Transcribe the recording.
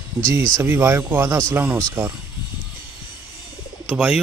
जी सभी भाइयों को आदाब सलाम नमस्कार। तो भाइयों।